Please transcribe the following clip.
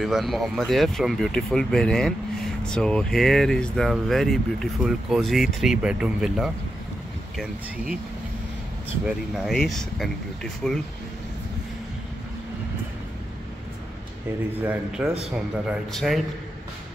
Everyone, Mohammed here from beautiful Bahrain. So here is the very beautiful cozy 3-bedroom villa. You can see it's very nice and beautiful. Here is the entrance on the right side.